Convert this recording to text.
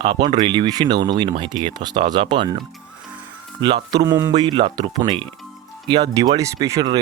आपण रेल्वेविषयी नवनवीन माहिती घेत असतो. आज आपण लातूर मुंबई, लातूर पुणे या दिवाळी स्पेशल.